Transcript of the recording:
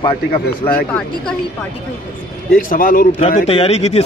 Party का फैसला है। पार्टी का ही फैसला। एक सवाल और उठ रहा है, तैयारी की थी।